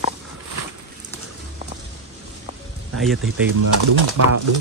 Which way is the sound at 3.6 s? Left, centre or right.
Right.